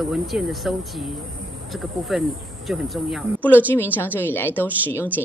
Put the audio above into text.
文件的收集这个部分就很重要。部落居民长久以来都使用简。